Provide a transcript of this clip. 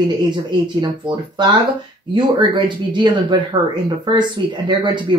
The age of 18 and 45. You are going to be dealing with her in the first week, and they're going to be